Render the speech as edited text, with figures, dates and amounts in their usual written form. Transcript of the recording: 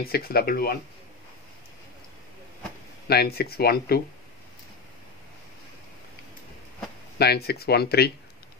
9611, 9612, 9613.